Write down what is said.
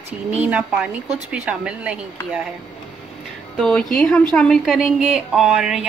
चीनी ना पानी कुछ भी शामिल नहीं किया है। तो ये हम शामिल करेंगे और।